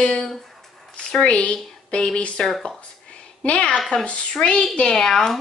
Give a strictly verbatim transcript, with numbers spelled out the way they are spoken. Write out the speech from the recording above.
Two, three baby circles. Now come straight down.